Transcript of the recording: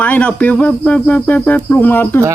ม้เนาะ ปลิวแป๊บแป๊บแป๊บแป๊บแป๊บลงมา